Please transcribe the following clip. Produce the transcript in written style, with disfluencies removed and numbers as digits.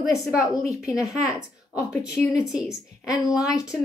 This about leaping ahead, opportunities, enlightenment.